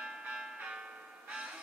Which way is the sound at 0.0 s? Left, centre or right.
Right.